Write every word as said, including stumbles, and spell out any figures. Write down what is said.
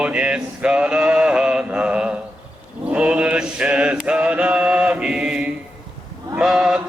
Nieskalana, módl się za nami. Matko.